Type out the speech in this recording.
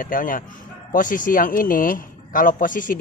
Detailnya. Posisi yang ini, kalau posisi di